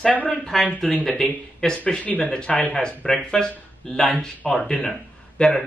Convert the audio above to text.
Several times during the day, especially when the child has breakfast, lunch, or dinner. There are